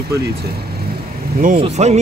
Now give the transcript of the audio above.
Поліції. Ну, Що сталося?